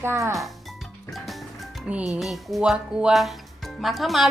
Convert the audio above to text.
กล้า นี่นี่กลัวกลัว มาเข้ามา